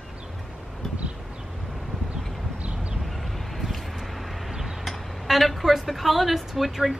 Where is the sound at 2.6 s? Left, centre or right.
Right.